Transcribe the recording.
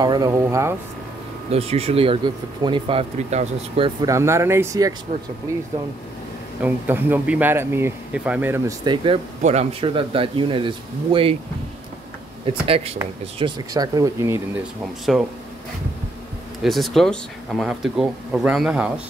Power the whole house. Those usually are good for 25, 3,000 square foot. I'm not an AC expert, so please don't be mad at me if I made a mistake there. But I'm sure that that unit is it's excellent. It's just exactly what you need in this home. So this is closed. I'm gonna have to go around the house.